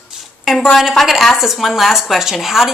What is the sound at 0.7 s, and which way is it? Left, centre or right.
A woman's voice, centre.